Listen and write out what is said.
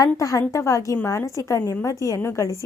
ಹಂತ ಹಂತವಾಗಿ ಮಾನಸಿಕ ನೆಮ್ಮದಿಯನ್ನು ಗಳಿಸಿ.